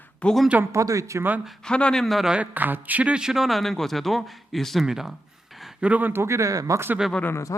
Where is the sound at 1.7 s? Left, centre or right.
Centre.